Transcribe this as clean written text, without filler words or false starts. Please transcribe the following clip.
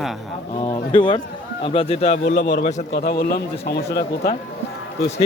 হ্যাঁ। ভিউয়ার্স, আমরা যেটা বললাম, বড় ভাইয়ের সাথে কথা বললাম যে সমস্যাটা কোথায়, তো সেই।